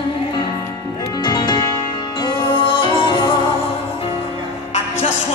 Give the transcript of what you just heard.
Oh, I just